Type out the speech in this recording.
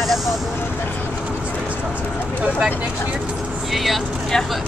Coming back next year? Yeah. But.